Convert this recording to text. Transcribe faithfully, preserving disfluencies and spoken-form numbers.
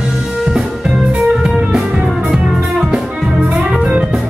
(no speech)